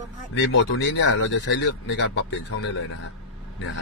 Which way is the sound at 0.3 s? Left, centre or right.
Left.